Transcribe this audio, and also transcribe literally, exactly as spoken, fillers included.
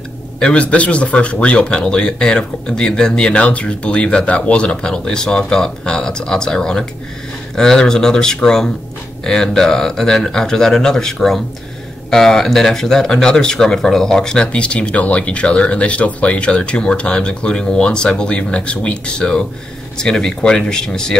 It was this was the first real penalty, and of course, the, then the announcers believed that that wasn't a penalty, so I thought, ah, that's, that's ironic. Uh, there was another scrum, and, uh, and then after that, another scrum. Uh, and then after that, another scrum in front of the Hawks net. These teams don't like each other, and they still play each other two more times, including once, I believe, next week. So it's gonna be quite interesting to see.